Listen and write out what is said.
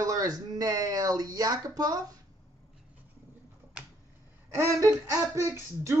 Oilers, Nail Yakupov. And an Epics